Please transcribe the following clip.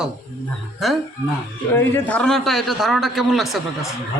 না। হ্যাঁ? না। তো এই যে ধারণাটা, এটা ধারণাটা কেমন লাগছে আপনার কাছে?